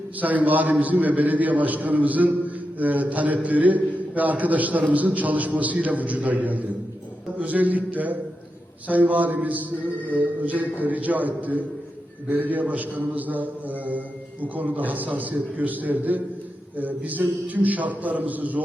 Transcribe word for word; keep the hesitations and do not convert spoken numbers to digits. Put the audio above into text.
Sayın Valimizin ve belediye başkanımızın e, talepleri ve arkadaşlarımızın çalışmasıyla vücuda geldi. Özellikle Sayın Valimiz e, özellikle rica etti. Belediye başkanımız da e, bu konuda hassasiyet gösterdi. E, bizim tüm şartlarımızı zor.